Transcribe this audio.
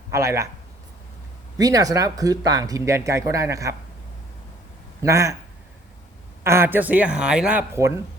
อะไรล่ะ วินาศนะคือต่างถิ่นแดนไกลก็ได้นะครับ นะ อาจจะเสียหายลาภผล